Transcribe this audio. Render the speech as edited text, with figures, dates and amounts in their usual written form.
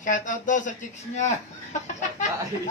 Shout out daw sa chicks niya.